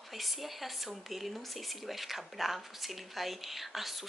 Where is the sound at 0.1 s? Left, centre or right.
Centre.